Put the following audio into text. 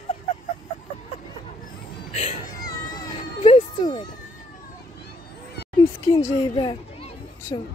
بستو هذا مسكين جايباه. شوف.